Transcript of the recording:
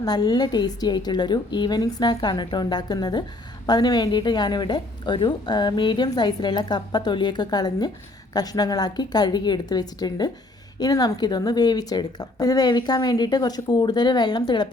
നല്ല ടേസ്റ്റി ആയിട്ടുള്ളൊരു ഈവനിങ് സ്നാക്കാണ് കേട്ടോ ഉണ്ടാക്കുന്നത്. അപ്പോൾ അതിന് വേണ്ടിയിട്ട് ഞാനിവിടെ ഒരു മീഡിയം സൈസിലുള്ള കപ്പ തൊലിയൊക്കെ കളഞ്ഞ് കഷ്ണങ്ങളാക്കി കഴുകിയെടുത്ത് വെച്ചിട്ടുണ്ട്. ഇനി നമുക്കിതൊന്ന് വേവിച്ചെടുക്കാം. ഇത് വേവിക്കാൻ വേണ്ടിയിട്ട് കുറച്ച് കൂടുതൽ വെള്ളം തിളപ്പിച്ച്